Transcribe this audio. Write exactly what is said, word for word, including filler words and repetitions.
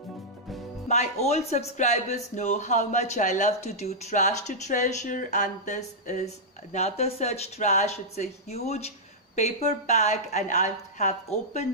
My old subscribers know how much I love to do trash to treasure, and this is another such trash. It's a huge paper bag and I have opened